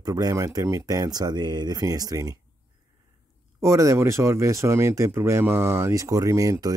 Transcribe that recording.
Problema intermittenza dei finestrini. Ora devo risolvere solamente il problema di scorrimento.